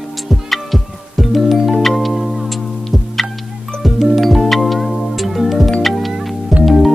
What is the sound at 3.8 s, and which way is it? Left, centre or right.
Music, centre.